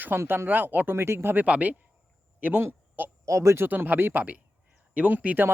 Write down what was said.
সন্তানরা অটোমেটিকভাবে পাবে এবং অবচেতনভাবেই পাবে এবং পিতা।